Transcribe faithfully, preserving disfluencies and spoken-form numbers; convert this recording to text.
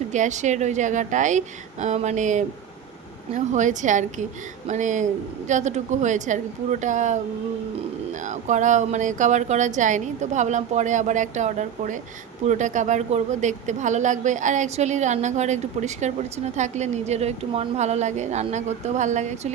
গ্যাসের ওই জায়গাটাই মানে হয়েছে আর কি, মানে যতটুকু হয়েছে আর কি, পুরোটা করা মানে কভার করা যায়নি। তো ভাবলাম পরে আবার একটা অর্ডার করে পুরোটা কভার করব, দেখতে ভালো লাগবে। আর অ্যাকচুয়ালি রান্নাঘরে একটু পরিষ্কার পরিচ্ছন্ন থাকলে নিজেরও একটু মন ভালো লাগে, রান্না করতেও ভালো লাগে অ্যাকচুয়ালি।